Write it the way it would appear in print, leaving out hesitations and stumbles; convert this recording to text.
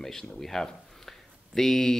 That we have. The